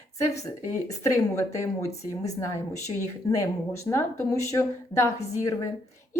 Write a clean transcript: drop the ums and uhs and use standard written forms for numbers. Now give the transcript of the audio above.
Це стримувати емоції, ми знаємо, що їх не можна, тому що дах зірве. І